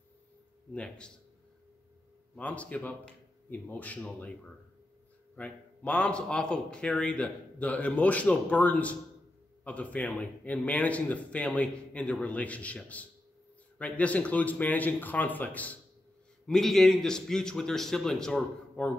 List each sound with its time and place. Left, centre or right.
0.7 s a man's voice: centre
2.3 s a man's voice: centre
5.3 s a man's voice: centre
16.4 s a man's voice: centre